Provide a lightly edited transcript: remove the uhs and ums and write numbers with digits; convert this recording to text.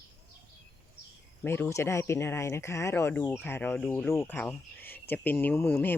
ไม่รู้จะได้เป็นอะไรนะคะ รอดูค่ะ รอดูลูกเขา จะเป็นนิ้วมือแม่